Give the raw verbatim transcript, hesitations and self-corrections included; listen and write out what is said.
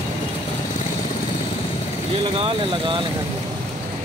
ये लगा लें लगा लें। हाँ जी।